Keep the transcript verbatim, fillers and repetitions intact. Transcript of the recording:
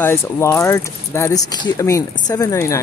Size large, that is cute. I mean, seven ninety-nine.